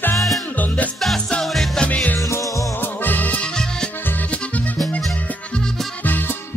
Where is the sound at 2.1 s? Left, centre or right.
Left.